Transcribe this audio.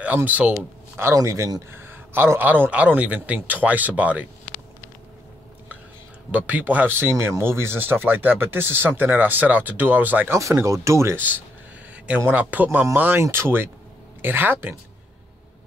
I don't even think twice about it. But people have seen me in movies and stuff like that. But this is something that I set out to do. I was like, I'm finna go do this. And when I put my mind to it, it happened.